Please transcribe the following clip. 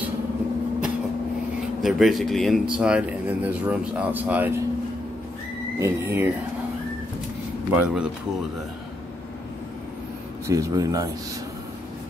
They're basically inside, and then there's rooms outside in here by where the pool is at. See, it's really nice.